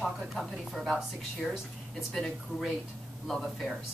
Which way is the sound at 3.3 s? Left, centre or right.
Centre.